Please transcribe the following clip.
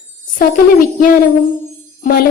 സകല വിജ്ഞാനവും.